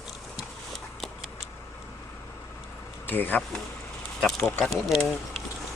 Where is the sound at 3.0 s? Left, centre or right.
Left.